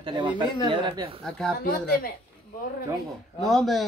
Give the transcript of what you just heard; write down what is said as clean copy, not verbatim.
Levantar piedra, viejo. Acá piedra. Chongo. No, hombre.